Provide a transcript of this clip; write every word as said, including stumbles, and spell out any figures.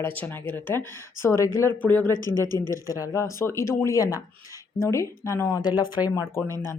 ಚೆನ್ನಾಗಿರುತ್ತೆ. So regular puliyogare ತಿಂದೇ ತಿಂದಿರ್ತೀರಲ್ವ, so ಇದು ಹುಳಿಯನ್ನ ನೋಡಿ ನಾನು ಅದೆಲ್ಲ ಫ್ರೈ ಮಾಡ್ಕೊಂಡಿದ್ದ.